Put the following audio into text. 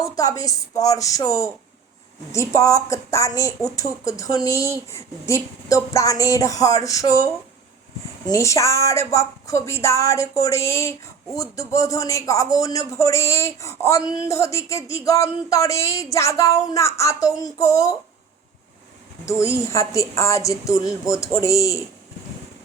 তবে স্পর্শ, দীপক তানে উঠুক ধ্বনি দীপ্ত প্রাণের হর্ষ। নিশার বক্ষ বিদার করে উদ্বোধনে গগন ভরে, অন্ধ দিকে দিগন্তরে জাগাও না আতঙ্ক। দুই হাতে আজ তুলব ধরে।